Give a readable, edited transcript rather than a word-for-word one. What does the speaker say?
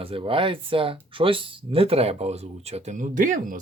Називається "Щось не треба озвучувати". Ну, дивно.